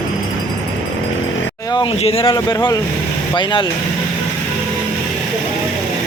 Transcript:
Yung general overhaul final.